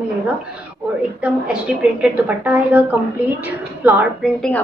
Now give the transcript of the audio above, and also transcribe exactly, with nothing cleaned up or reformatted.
मिलेगा और एकदम H D printed दुपट्टा आएगा, complete flower printing.